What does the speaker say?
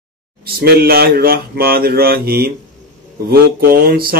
बिस्मिल्लाहिर्रहमानिर्रहीम। वो कौन सा